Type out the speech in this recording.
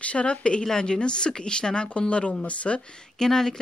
Şarap ve eğlencenin sık işlenen konular olması, genellikle.